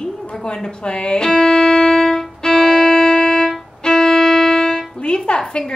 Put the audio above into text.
We're going to play. Leave that finger